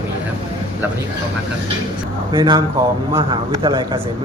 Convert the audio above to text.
มีครับแล้ววันนี้ขอบคุณมากครับ ในนามของมหาวิทยาลัยเกษม